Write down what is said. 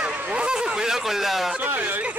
Cuidado con la...